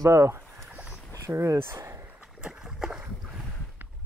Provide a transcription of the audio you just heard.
Bow. Sure is.